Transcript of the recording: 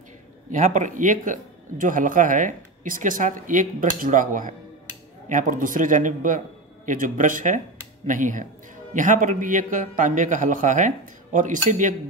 यहाँ पर एक जो हल्का है इसके साथ एक ब्रश जुड़ा हुआ है, यहाँ पर दूसरे जानिब ये जो ब्रश है नहीं है। यहाँ पर भी एक तांबे का हल्का है और इसे भी एक